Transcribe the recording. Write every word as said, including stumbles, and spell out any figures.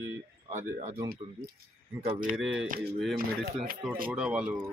అది అది ఉంటుంది. ఇంకా వేరే ఏ మెడిసిన్స్ తోటి కూడా వాళ్ళు.